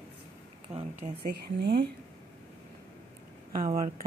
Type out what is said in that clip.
Contents এখানে hour.